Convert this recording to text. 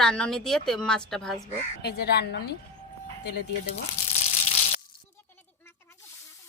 রান্ননি দিয়ে মাছটা ভাজবো। এই যে রান্ননি তেলে দিয়ে দেবো।